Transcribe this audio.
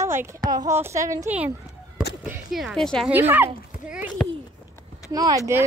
Like a whole 17. Get out. You had 30. No, I didn't.